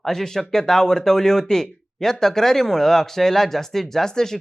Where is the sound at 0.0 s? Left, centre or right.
Centre.